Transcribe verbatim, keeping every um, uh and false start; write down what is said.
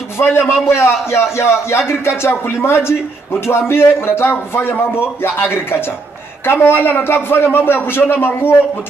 Kufanya mambo ya, ya, ya, ya agriculture, ya ukulimaji, mtuambie mnataka kufanya mambo ya agriculture. Kama wale wanataka kufanya mambo ya kushona manguo, mtu.